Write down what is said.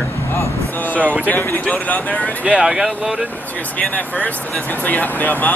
Oh, so we take everything loaded on there already? Yeah, I got it loaded. So you're going to scan that first, and then it's going to tell you the amount.